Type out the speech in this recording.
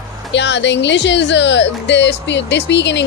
Yeah, the English is they speak in.